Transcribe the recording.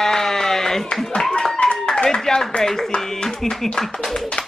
Good job, Gracie.